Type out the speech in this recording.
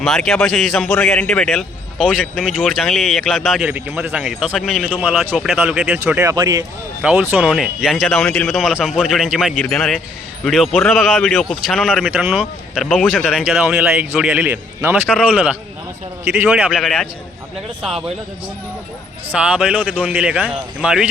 मार्क्या बशाची संपूर्ण गॅरंटी भेटेल. पाहू शकता तुम्ही, जोड चांगली आहे. 1,10,000 रुपये किंमत सांगायची. तसंच म्हणजे मी तुम्हाला चोपड्या तालुक्यातील छोटे व्यापारी आहे राहुल सोनवणे यांच्या दावणीतील मी तुम्हाला संपूर्ण जोड्यांची माहिती देणार आहे. व्हिडिओ पूर्ण बघा, व्हिडिओ खूप छान होणार मित्रांनो. तर बघू शकता, त्यांच्या दावणीला एक जोडी आलेली आहे. नमस्कार राहुल दादा. नमस्कार. किती जोडी आहे आपल्याकडे आज? आपल्याकडे सहा बैल होते, दोन दिले. सहा बैल होते, दोन दिले का? माळवी.